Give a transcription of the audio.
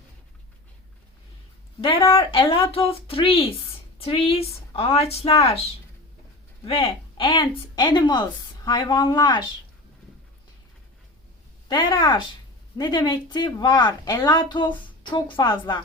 There are a lot of trees. Trees, ağaçlar. Ve and animals, hayvanlar. There are ne demekti? Var. A lot of, çok fazla.